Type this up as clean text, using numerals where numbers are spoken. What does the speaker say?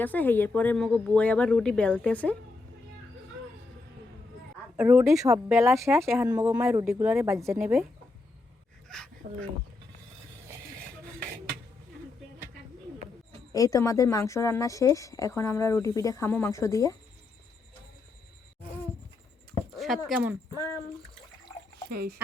আছে। এরপরে মগো বুয়াই আবার রুটি বেলতেছে। রুটি সব বেলা শেষ, এখন মগো মায় রুটিগুলারে বাজিয়ে নেবে। এই তোমাদের মাংস রান্না শেষ, এখন আমরা রুটি পিঠে খামো মাংস দিয়ে। স্বাদ কেমন? সেই।